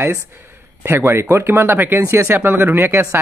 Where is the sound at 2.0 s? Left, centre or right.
Right.